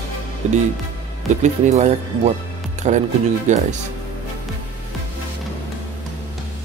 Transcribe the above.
Jadi The Cliff ini layak buat kalian kunjungi guys.